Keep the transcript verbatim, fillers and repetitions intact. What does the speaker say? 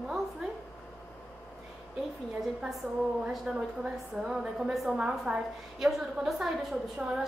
Wolf, né? Enfim, a gente passou o resto da noite conversando, aí começou o Maroon five. E eu juro, quando eu saí do show do Shawn, eu